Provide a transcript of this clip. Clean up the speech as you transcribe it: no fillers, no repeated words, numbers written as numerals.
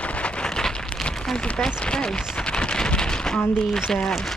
Has the best price on these.